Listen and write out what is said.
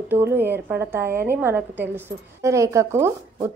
ఋతువులు ఏర్పడతాయని మనకు తెలుసు. రేఖకు.